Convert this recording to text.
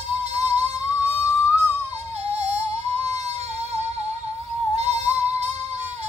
(no speech)